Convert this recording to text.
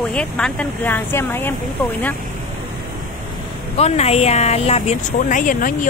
Hết bán thân cửa hàng xe máy em cũng tội nữa. Con này là biển số nãy giờ nói nhiều.